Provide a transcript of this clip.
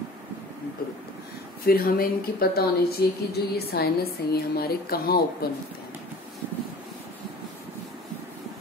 Book. फिर हमें इनकी पता होनी चाहिए कि जो ये साइनस है ये हमारे कहाँ ओपन होते हैं।